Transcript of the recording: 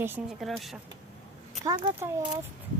10 groszy. Kogo to jest?